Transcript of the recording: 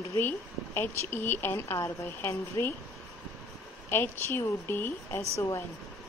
Henry, Henry, Henry Hudson.